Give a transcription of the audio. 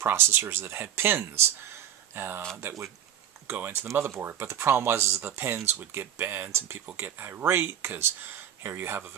processors that had pins that would go into the motherboard. But the problem was is the pins would get bent and people get irate because here you have a